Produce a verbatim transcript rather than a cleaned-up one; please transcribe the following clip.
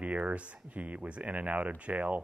Years. He was in and out of jail.